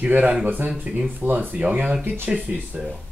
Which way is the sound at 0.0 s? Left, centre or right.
Right.